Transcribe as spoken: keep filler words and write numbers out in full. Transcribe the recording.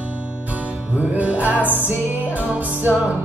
Well, I see I'm sorry.